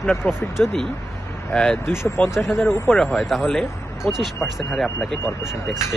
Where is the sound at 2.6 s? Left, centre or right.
Left.